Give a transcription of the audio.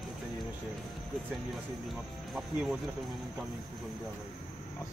Kretyen m ye monchè. Kretyen m ye paske m ap priye Bondye l ap fè m jwenn moun kanmenm pou fè m travay.